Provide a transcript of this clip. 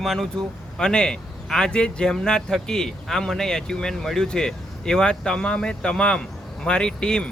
માનું છું અને આજે જેમના થકી આ મને એચિવમેન્ટ મળ્યું છે એવા તમામે તમામ મારી ટીમ.